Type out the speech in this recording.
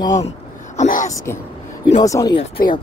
Long? I'm asking. You know, it's only a fair